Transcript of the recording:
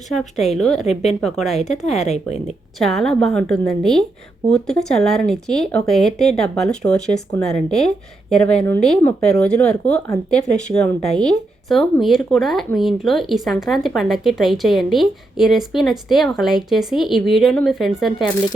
Shop style ribbon pakoda అయితే తయారైపోయింది. చాలా బాగుంటుందండి. పూర్తిగా చల్లారనిచ్చి ఒక ఎయిర్ టైట్ డబ్బాలో స్టోర్ చేసుకున్నారంటే 20 నుండి 30 రోజుల వరకు అంతే ఫ్రెష్గా ఉంటాయి. సో మీరు కూడా మీ ఇంట్లో ఈ సంక్రాంతి పండగకి ట్రై చేయండి. ఈ రెసిపీ నచ్చితే ఒక లైక్ చేసి ఈ వీడియోను మీ ఫ్రెండ్స్ అండ్ ఫ్యామిలీకి.